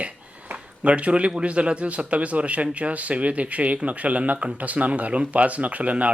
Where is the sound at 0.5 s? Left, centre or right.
Right.